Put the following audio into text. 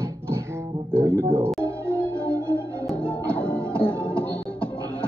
There you go.